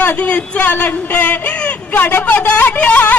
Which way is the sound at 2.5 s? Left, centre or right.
Left.